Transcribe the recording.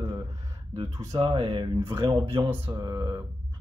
de tout ça et une vraie ambiance.